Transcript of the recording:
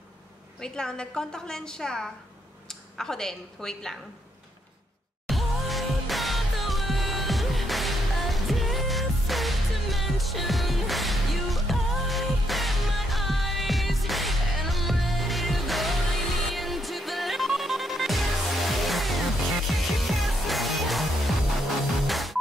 Wait lang, nag-contact lens siya. Ako din. Wait lang.